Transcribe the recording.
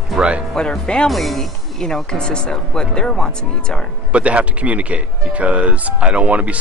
Right. What our family, you know, consists of, what their wants and needs are. But they have to communicate, because I don't want to be